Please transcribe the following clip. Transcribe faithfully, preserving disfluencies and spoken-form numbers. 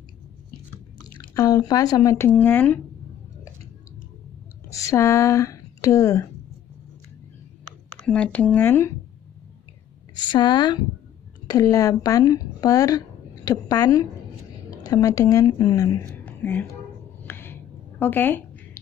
Alfa sama dengan sa D sama dengan sa delapan per depan sama dengan enam. Nah, oke.